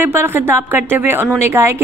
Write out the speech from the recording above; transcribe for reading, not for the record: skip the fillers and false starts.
पर खिताब करते हुए उन्होंने कहा कि।